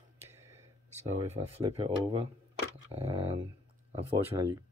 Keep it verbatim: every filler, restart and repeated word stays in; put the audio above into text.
So if I flip it over, and unfortunately you